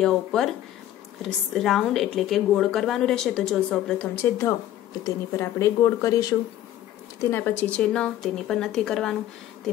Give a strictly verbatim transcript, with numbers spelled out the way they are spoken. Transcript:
ઉપર રાઉન્ડ એટલે કે ગોળ કરવાનું રહેશે. તો જો સૌપ્રથમ છે ધ, તો તેની પર આપણે ગોળ કરીશું. તેના પછી છે ન, તેની પર નથી કરવાનું.